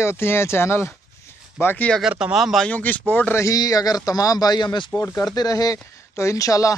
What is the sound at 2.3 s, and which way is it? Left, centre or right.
Speech, centre.